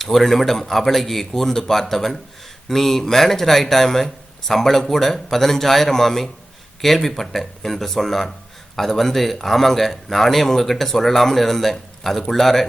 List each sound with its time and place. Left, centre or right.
0.0 s speech: centre